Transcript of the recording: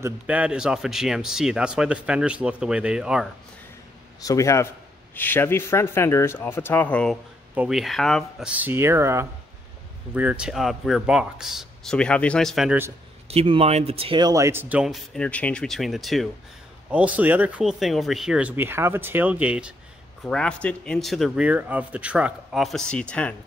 The bed is off a GMC. That's why the fenders look the way they are. So we have Chevy front fenders off a Tahoe, but we have a Sierra rear box. So we have these nice fenders. Keep in mind the tail lights don't interchange between the two. Also, the other cool thing over here is we have a tailgate grafted into the rear of the truck off a C10.